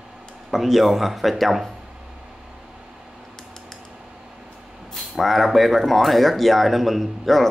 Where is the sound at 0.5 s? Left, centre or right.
Centre.